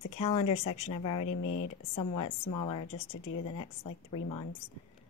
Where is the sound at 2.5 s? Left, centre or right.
Left.